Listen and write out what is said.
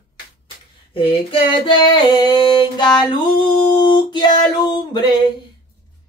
Que tenga luz que alumbre.